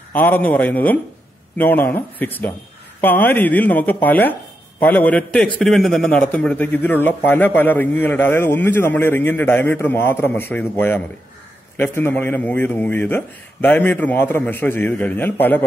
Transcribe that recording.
R എന്ന് പറയുന്നതും non ആണ്, ഫിക്സ്ഡ് ആണ്. അപ്പൊ ആ രീതിയിൽ നമുക്ക് പല പല ഒരൊറ്റ എക്സ്പെരിമെന്റ് തന്നെ നടത്തുമ്പോഴത്തേക്ക് ഇതിലുള്ള പല പല റിങ്ങുകളുടെ, അതായത് ഒന്നിച്ച് നമ്മൾ ഈ റിങ്ങിന്റെ ഡയമീറ്റർ മാത്രം മെഷർ ചെയ്ത് പോയാൽ മതി. ലെഫ്റ്റ് നമ്മളിങ്ങനെ മൂവ് ചെയ്ത് മൂവ് ചെയ്ത് ഡയമീറ്റർ മാത്രം മെഷർ ചെയ്ത് കഴിഞ്ഞാൽ പല.